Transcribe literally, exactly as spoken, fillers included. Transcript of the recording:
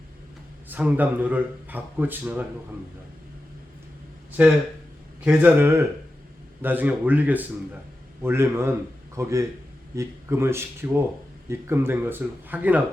상담료를 받고 진행하려고 합니다. 제 계좌를 나중에 올리겠습니다. 올리면 거기에 입금을 시키고 입금된 것을 확인하고.